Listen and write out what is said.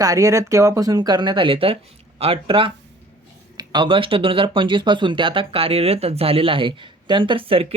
कार्यरत केव्हापासून करण्यात आले? तर 18 ऑगस्ट 2025पासून ते आता कार्यरत झालेलं आहे. त्यानंतर सर्किट.